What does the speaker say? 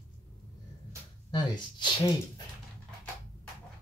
That is cheap.